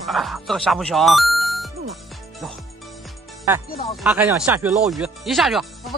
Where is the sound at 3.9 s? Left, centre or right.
Centre.